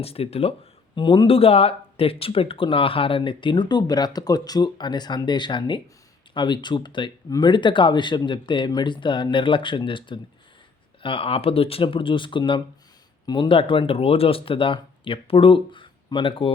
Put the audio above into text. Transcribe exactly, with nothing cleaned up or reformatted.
స్థితిలో ముందుగా తెచ్చిపెట్టుకున్న ఆహారాన్ని తినుటూ బ్రతకొచ్చు అనే సందేశాన్ని అవి చూపుతాయి. మిడతకు ఆ విషయం చెప్తే మిడత నిర్లక్ష్యం చేస్తుంది. ఆపద వచ్చినప్పుడు చూసుకుందాం, ముందు అటువంటి రోజు వస్తుందా, ఎప్పుడు మనకు.